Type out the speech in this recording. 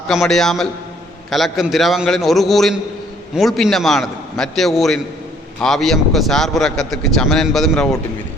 தாக்கமடையாமல் கலக்கும் திரவங்களின் ஒரு கூறின் மூழ்பின்னமானது மற்ற கூறின் ஆவியமுக்க சார்பிறக்கத்துக்கு சமன் என்பதும் ரவோட்டின் விதி.